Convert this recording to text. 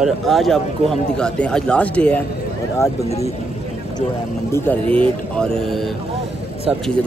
और आज आपको हम दिखाते हैं, आज लास्ट डे है और आज भंगरी जो है मंडी का रेट और सब चीज़ें।